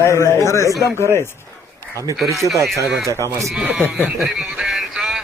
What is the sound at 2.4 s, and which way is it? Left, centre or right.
Speech, right.